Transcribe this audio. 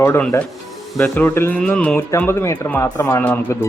റോഡുണ്ട്. ബസ് റൂട്ടിൽ നിന്ന് 150 മീറ്റർ മാത്രമാണ് നമുക്ക്.